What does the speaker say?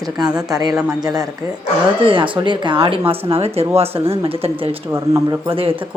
இருக்கேன். அதான் தரையெல்லாம் மஞ்சளாக இருக்குது. அதாவது நான் சொல்லியிருக்கேன், ஆடி மாதம்னாவே தெருவாசல்லேருந்து மஞ்சள் தண்ணி தெளிச்சிட்டு வரணும். நம்மளோட குலதெய்வத்தை.